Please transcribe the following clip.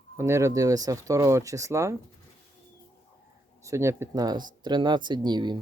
Вони родилися 2 числа. Сьогодні 15, 13 днів їм.